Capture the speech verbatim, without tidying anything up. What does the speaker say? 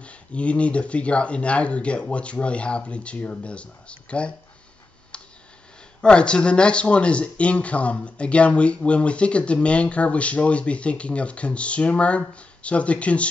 You need to figure out in aggregate what's really happening to your business, okay? All right, so the next one is income. Again, we when we think of demand curve, we should always be thinking of consumer. So if the consumer